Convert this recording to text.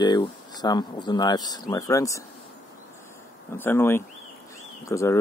Gave some of the knives to my friends and family because I